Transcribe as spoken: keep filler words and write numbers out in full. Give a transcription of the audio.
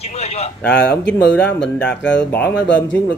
chín mươi chưa ạ? Rồi ống chín mươi đó, mình đặt bỏ máy bơm xuống.